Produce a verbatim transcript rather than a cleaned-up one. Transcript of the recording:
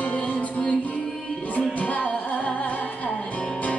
And squeeze me tight.